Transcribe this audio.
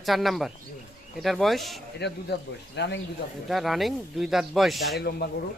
4 number, এটার বয়স? এটা দু দাঁত বয়স, রানিং দু দাঁত। এটা রানিং দুই দাঁত বয়স। দাড়ি লম্বা গরু।